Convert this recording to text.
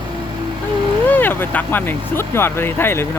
เอ้ยเอาไปตักมันเองสุดยอดประเทศไทยเลยพี่น้อง